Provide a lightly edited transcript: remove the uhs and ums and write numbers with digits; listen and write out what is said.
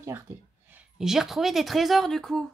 Regardez. Et j'ai retrouvé des trésors du coup.